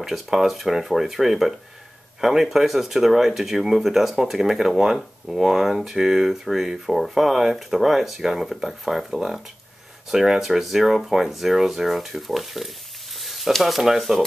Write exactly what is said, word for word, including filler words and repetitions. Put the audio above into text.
Which is positive two hundred forty-three, but how many places to the right did you move the decimal to make it a one? one, two, three, four, five to the right, so you gotta move it back five to the left. So your answer is zero point zero zero two four three. That's a nice little